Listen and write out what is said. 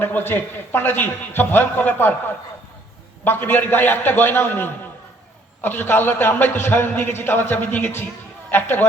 বলছে, পান্ডাজি সব ভয়ঙ্কর ব্যাপার, বাঁকে বিহারী গায়ে একটা গয়নাও নেই, অথচ কাল রাতে আমরাই তো শয়ন দিয়ে গেছি, তালা চাবি দিয়ে গেছি, একটা।